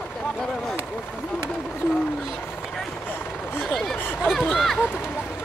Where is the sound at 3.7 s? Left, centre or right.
Centre.